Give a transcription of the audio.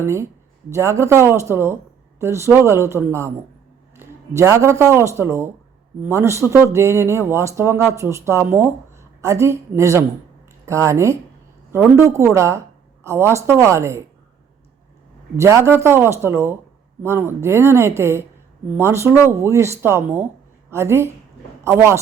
జాగ్రత్త అవస్థలో తెలుసుకోగలుగుతున్నాము. జాగ్రత్త అవస్థలో మనసుతో దేనిని వాస్తవంగా చూస్తామో అది నిజము. కానీ రెండు కూడా అవాస్తవాలే. జాగ్రత్త అవస్థలో మనం దేనినైతే మనసులో ఊహిస్తామో అది అవాస్తవం.